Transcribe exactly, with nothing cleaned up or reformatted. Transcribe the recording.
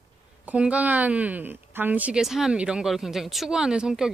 건강한 방식의 삶 이런 걸 굉장히 추구하는 성격이.